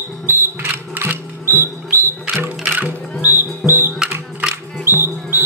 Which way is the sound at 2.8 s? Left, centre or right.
Right.